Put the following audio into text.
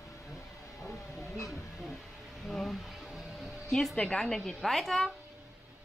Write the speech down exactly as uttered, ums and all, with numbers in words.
So. Hier ist der Gang, der geht weiter.